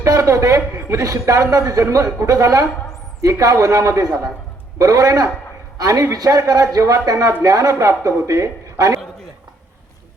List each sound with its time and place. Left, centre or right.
0.0 s a man's voice: right